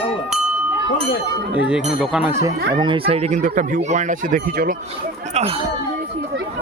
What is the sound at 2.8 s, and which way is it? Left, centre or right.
Speech, right.